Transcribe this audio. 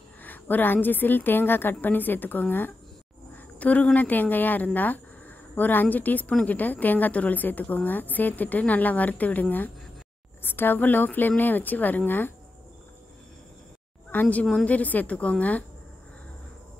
ஒரு 5 சில் தேங்காய் கட் பண்ணி சேர்த்துக்கோங்க. துருகுன தேங்காயாக இருந்தால் ஒரு 5 டீஸ்பூன் கிட்ட தேங்காய் துருவல் சேர்த்துக்கோங்க. சேர்த்துட்டு நல்லா வறுத்து விடுங்க. ஸ்டவ் லோ ஃப்ளேம்லேயே வச்சு வருங்க. 5 முந்திரி சேர்த்துக்கோங்க.